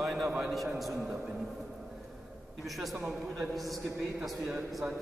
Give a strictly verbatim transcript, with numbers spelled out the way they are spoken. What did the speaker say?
Meiner, weil ich ein Sünder bin. Liebe Schwestern und Brüder, dieses Gebet, das wir seit